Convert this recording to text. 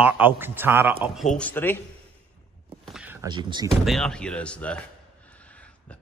Alcantara upholstery. As you can see from there, here is the